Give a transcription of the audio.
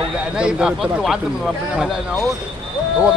لقيناه يبقى فضل وعدل من ربنا، ما لقيناهوش هو.